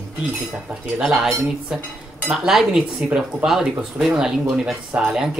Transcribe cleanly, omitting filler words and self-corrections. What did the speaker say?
Scientifica a partire da Leibniz, ma Leibniz si preoccupava di costruire una lingua universale anche.